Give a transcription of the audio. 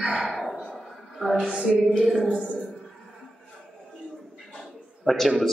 В сфере деятельности. А чем вы